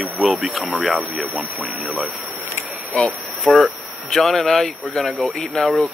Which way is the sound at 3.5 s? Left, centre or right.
Centre.